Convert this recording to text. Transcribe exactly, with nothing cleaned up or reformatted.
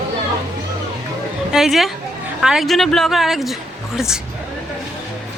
এই যে আরেকজনের ব্লগার আরেকজন করছে।